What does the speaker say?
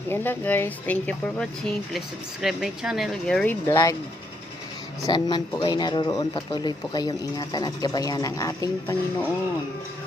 Yan lang guys. Thank you for watching. Please subscribe my channel, Gerry Vlog. Saan man po kayo naroroon, patuloy po kayong ingatan at gabayan ng ating Panginoon.